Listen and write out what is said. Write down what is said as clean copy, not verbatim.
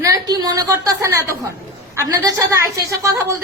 আপনারা কি মনে করতেছেন এতক্ষণ? আপনাদের সাথে আইসে এসে কথা বলতে।